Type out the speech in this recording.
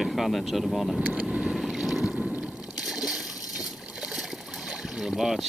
Jechane czerwone. Zobaczcie.